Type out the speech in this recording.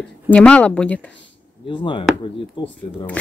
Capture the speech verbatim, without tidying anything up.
Немало будет? Не знаю, вроде толстые дрова.